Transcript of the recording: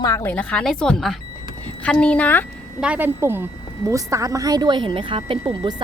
มากๆเลยนะคะ ในส่วนอ่ะ คันนี้นะ ได้เป็นปุ่ม push start มาให้ด้วยเห็นไหมคะ เป็นปุ่ม push.